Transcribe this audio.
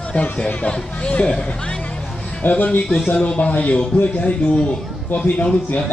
ต้องแสนก่อน มันมีกุศโลบายอยู่เพื่อจะให้ดูว่าพี่น้องลูกเสือ